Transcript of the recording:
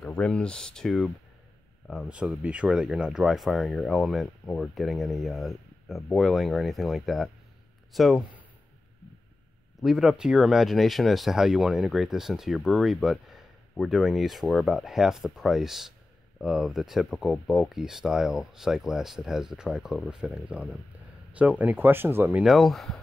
A RIMS tube, so to be sure that you're not dry firing your element or getting any boiling or anything like that. So leave it up to your imagination as to how you want to integrate this into your brewery, but we're doing these for about half the price of the typical bulky style sight glass that has the triclover fittings on them. So any questions, let me know.